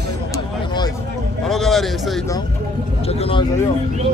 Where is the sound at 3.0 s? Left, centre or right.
Left.